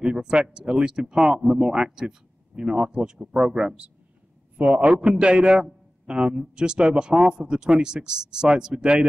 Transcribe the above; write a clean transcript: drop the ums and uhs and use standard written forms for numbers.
Reflect, at least in part, the more active, archaeological programs. For open data, just over half of the 26 sites with data.